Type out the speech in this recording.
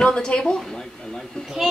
On the table? Okay.